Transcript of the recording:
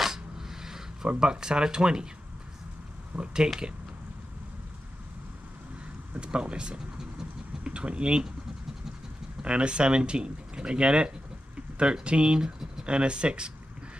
$4 out of 20. We'll take it. Let's bonus it. 28 and a 17. Can I get it? 13 and a 6.